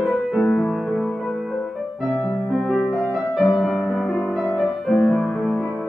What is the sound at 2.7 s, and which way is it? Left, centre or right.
Music, centre.